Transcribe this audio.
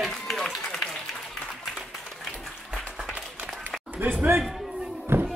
Nézd meg!